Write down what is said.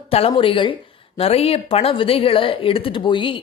தலைமுறைகள் நிறைய பண விதைகளை எடுத்துட்டு போய்.